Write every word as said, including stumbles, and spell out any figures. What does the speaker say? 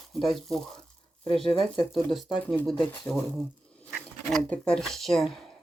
Дасть Бог, приживеться, то достатньо буде цього. Е, Тепер ще.